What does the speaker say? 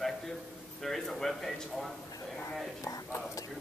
There is a webpage on the internet if you Google.